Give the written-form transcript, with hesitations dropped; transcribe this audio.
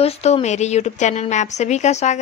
दोस्तों, मेरे YouTube channel में आप सभी का स्वागत।